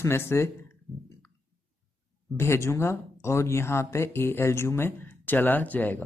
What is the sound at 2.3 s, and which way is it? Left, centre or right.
A man's voice, left.